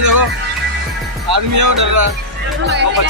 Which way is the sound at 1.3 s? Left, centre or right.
Right.